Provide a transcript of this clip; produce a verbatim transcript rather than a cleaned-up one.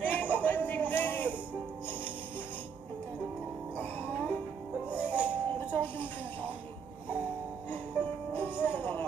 Ba't sa ako di mo sinasabi?